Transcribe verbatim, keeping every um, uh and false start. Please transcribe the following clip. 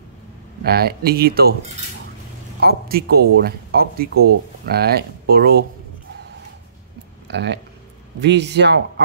Đấy, digital optical này, optical đấy, pro đấy, video.